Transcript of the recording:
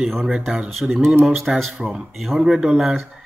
100,000. So the minimum starts from $100.